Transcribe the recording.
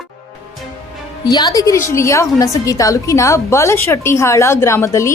ಯಾದಗಿರಿ ಜಿಲ್ಲೆಯ ಹುಣಸಗಿ ತಾಲೂಕಿನ ಬಲಶೆಟ್ಟಿಹಾಳ ಗ್ರಾಮದಲ್ಲಿ.